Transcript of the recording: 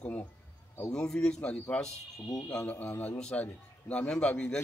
Kɔmɔt. Na wi yon vilej una de pas fɔ go na una yon say dɛn. Una mɛmba wi.